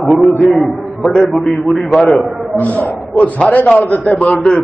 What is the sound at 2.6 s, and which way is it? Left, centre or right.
A man's voice, left.